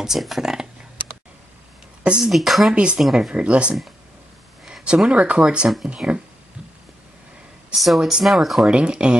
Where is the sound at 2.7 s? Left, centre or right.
Right.